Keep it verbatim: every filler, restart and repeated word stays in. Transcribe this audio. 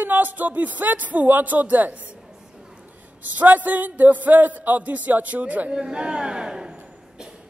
Us to be faithful unto death. Strengthen the faith of these your children. Amen.